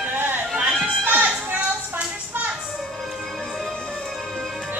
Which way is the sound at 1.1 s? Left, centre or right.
Right.